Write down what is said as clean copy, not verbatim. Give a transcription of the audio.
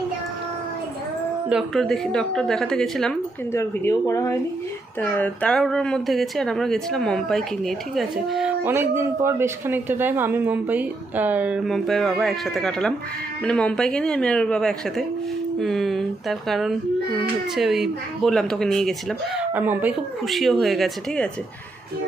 Doctor দেখাতে গেছিলাম, কিন্তু আর ভিডিও করা হয়নি। তা তাড়াহুড়োর মধ্যে গেছি, আর আমরা গেছিলাম মম্পাইকে নিয়ে, ঠিক আছে। অনেক দিন পর বেশ খানিকটা টাইম আমি মম্পাই আর মম্পাইয়ের বাবা একসাথে কাটালাম, মানে মম্পাইকে নিয়ে আমি আর ওর বাবা একসাথে। তার কারণ হচ্ছে ওই বললাম তোকে নিয়ে গেছিলাম, আর মম্পাই খুব খুশিও হয়ে গেছে, ঠিক আছে।